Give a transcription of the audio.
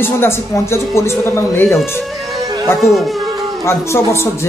ମଧ୍ୟ ଆସି ପହଞ୍ଚି ଯାଉଛି, ପୋଲିସ ମଧ୍ୟ ତାଙ୍କୁ ନେଇଯାଉଛି, ତାକୁ 5 ବର୍ଷ।